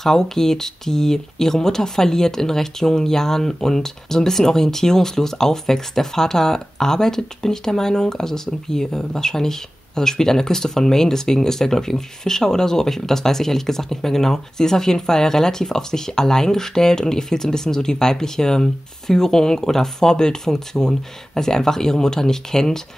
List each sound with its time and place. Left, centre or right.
0.0 s speech: centre